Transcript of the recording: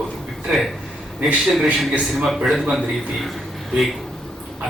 ಬಿಟ್ಟರೆ next ಜನ್ರೇಷನ್ಗೆ cinema ಬೆಳೆದು ಬಂದ ರೀತಿ ಬೇಕು.